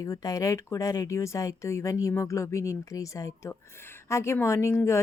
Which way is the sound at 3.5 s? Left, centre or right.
Left.